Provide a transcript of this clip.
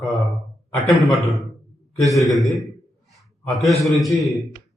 Attempt murder case జరిగింది. ఆ case గురించి.